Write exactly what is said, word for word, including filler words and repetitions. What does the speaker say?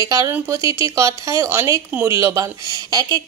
কারণ প্রতিটি কথাই অনেক মূল্যবান। এক এক।